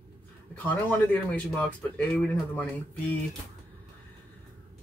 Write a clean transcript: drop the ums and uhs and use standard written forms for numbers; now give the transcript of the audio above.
I kind of wanted the animation box, but A, we didn't have the money. B,